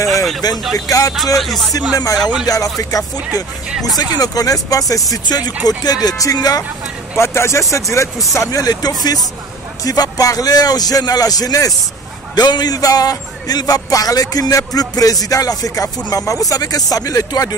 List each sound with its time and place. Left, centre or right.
0.1 s vehicle: centre
0.7 s speech: left
1.1 s speech: centre
2.4 s speech: left
7.2 s speech: left
12.4 s speech: left